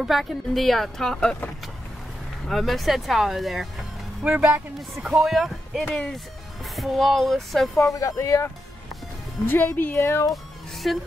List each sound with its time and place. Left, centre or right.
0.0 s speech: centre
2.4 s speech: centre
4.2 s speech: centre
4.7 s speech: centre
7.8 s speech: left
9.5 s speech: left
10.3 s music: centre